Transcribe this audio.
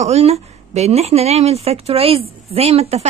قلنا بان إحنا نعمل factorize زي ما اتفقنا.